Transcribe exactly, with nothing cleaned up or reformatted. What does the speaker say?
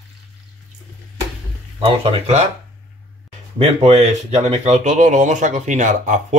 Vamos a mezclar. Bien, pues ya lo he mezclado todo. Lo vamos a cocinar a fuego.